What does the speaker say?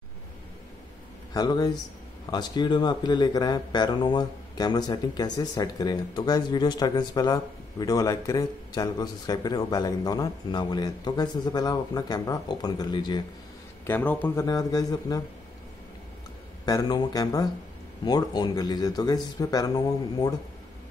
Hello guys, आज की video में आपके लिए लेकर आए हैं panorama camera setting कैसे सेट करें। तो guys video start करने से पहले आप वीडियो को लाइक करें, चैनल को सब्सक्राइब करें और बेल आइकन दबाना ना भूलें। तो गाइस सबसे पहले आप अपना कैमरा ओपन कर लीजिए। कैमरा ओपन करने के बाद गाइस अपना panorama camera mode on कर लीजिए। तो गाइस इसमें पैनोरमा मोड